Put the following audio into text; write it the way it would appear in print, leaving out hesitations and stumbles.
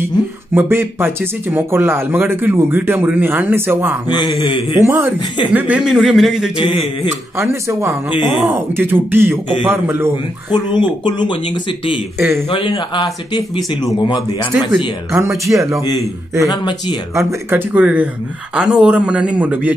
Ma be pache seche moko lal ma kata kiluongi itamori ni an nisewang'a. Omari ne be minori amina gi jachien. An nisewang'a. Oh, nikech otiyo ok opar malong'o. Koluongo nying Steve. To wacho ni, ah, Steve biseluongo modhi, an machielo. Stephen, An machielo. An machielo. An kati koro ere an oora mana ni mondo abi.